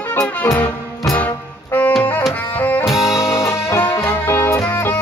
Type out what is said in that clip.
(no speech)